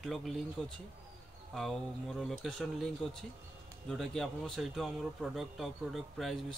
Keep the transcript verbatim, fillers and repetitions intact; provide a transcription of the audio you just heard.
Catalogue link ଅଛି ଆଉ ମୋର ଲୋକେସନ୍ ଲିଙ୍କ୍ ଅଛି, ଯେଉଁଟାକି ଆପଣ ସେଇଠୁ ଆମର ପ୍ରଡ଼କ୍ଟ ଆଉ ପ୍ରଡ଼କ୍ଟ ପ୍ରାଇସ୍।